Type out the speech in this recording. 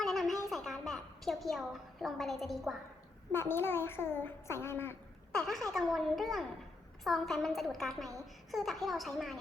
แนะนำให้ใส่การ์ดแบบเพียวๆ ลงไปเลยจะดีกว่า แบบนี้เลยคือใส่ง่ายมาก แต่ถ้าใครกังวลเรื่องซองแฟ้มมันจะดูดการ์ดไหม คือจากที่เราใช้มาเนี่ย